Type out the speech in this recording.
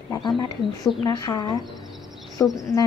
แล้วก็มาถึงซุปนะคะ ซุปใน